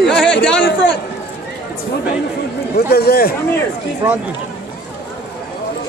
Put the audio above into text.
Go ahead, down in front. Look at there. Come here. In front.